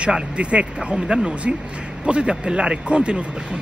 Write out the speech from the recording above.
Detecta come dannosi, potete appellare contenuto per contenuto.